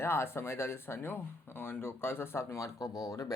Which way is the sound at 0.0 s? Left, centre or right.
Left.